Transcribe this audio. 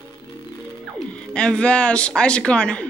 And Vas Isicon.